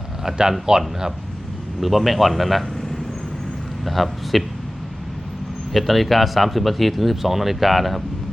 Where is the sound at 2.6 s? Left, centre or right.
Centre.